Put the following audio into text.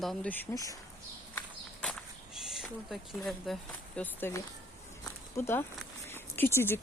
Düşmüş. Şuradakileri de göstereyim. Bu da küçücük.